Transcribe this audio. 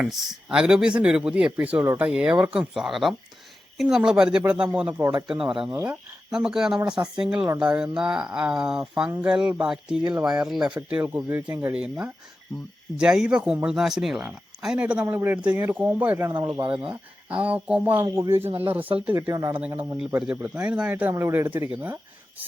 Friends, അഗ്രോബീസിന്റെ ഒരു പുതിയ എപ്പിസോഡിലോട്ട് ഏവർക്കും സ്വാഗതം. ഇന്ന് നമ്മൾ പരിചയപ്പെടുത്താൻ പോകുന്ന പ്രോഡക്റ്റ് എന്ന് പറയുന്നത് നമുക്ക് നമ്മുടെ സസ്യങ്ങളിലുണ്ടാകുന്ന fungal, bacterial, viral എഫക്റ്റുകൾക്ക് ഉപയോഗിക്കാൻ കഴിയുന്ന ജൈവ കുമിൾനാശിനികളാണ്. അതിനായിട്ട് നമ്മളിവിടെ എടുത്തിരിക്കുന്ന ഒരു കോംബോ ആയിട്ടാണ് നമ്മൾ പറയുന്നത്. ആ കോംബോ നമുക്ക് ഉപയോഗിച്ച് നല്ല റിസൾട്ട് കിട്ടിയുകൊണ്ടാണ് നിങ്ങളുടെ മുന്നിൽ പരിചയപ്പെടുത്തുന്നത്. അതിനായിട്ട് നമ്മളിവിടെ എടുത്തിരിക്കുന്നത്